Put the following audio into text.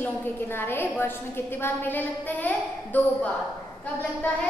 के किनारे वर्ष में कितनी बार मेले लगते हैं? 2 बार। कब लगता है?